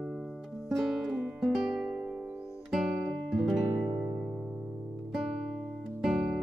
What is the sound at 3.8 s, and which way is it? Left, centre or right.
Music, right.